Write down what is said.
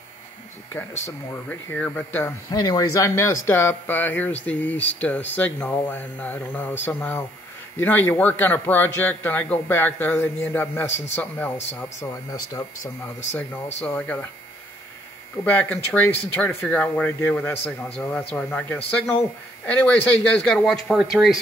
Kind of some more of it here, but anyways, I messed up. Here's the east signal, and I don't know, somehow, you know, you work on a project and I go back there, then you end up messing something else up. So I messed up somehow the signal, so I gotta go back and trace and try to figure out what I did with that signal. So that's why I'm not getting a signal. Anyways, hey, you guys got to watch part 3.